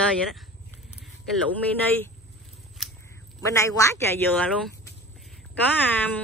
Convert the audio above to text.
Vậy đó. Cái lụ mini. Bên đây quá trời dừa luôn. Có.